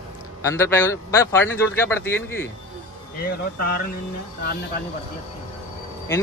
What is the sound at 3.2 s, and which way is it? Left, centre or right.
Speech, left.